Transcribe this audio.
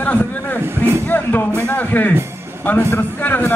Se viene rindiendo homenaje a nuestros héroes de la